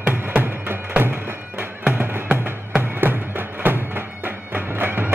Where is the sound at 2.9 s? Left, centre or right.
Right.